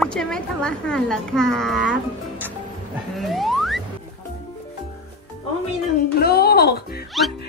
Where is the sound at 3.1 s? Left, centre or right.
Centre.